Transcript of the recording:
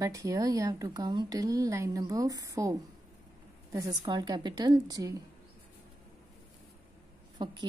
But here you have to count till line number 4. This is called capital J. For K.